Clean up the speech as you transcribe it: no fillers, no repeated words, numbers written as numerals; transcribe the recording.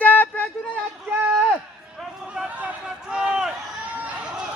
পেছনে যাচ্ছে।